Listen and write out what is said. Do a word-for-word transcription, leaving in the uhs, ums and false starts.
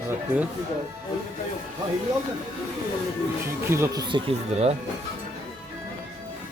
Rakı iki yüz otuz sekiz lira.